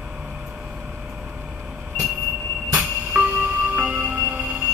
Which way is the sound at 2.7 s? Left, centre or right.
Right.